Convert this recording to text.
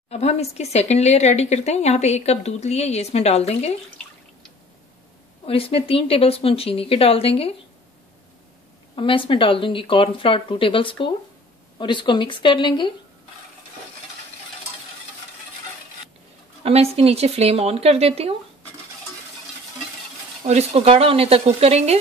अब हम इसकी second layer ready करते हैं। यहाँ पे 1 कप दूध लिए, ये इसमें डाल देंगे और इसमें 3 टेबलस्पून चीनी के डाल देंगे। अब मैं इसमें डाल दूंगी कॉर्नफ्लावर 2 टेबलस्पून और इसको मिक्स कर लेंगे। अब मैं इसके नीचे फ्लेम ऑन कर देती हूँ और इसको गाढ़ा होने तक कुक करेंगे।